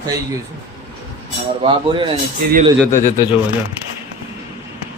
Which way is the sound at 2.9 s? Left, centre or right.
Left.